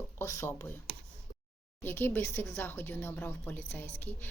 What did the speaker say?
Особою. Який би із цих заходів не обрав поліцейський,